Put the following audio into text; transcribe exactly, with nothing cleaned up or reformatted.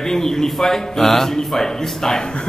Having Unifi, don't Ah. use Unifi, use time.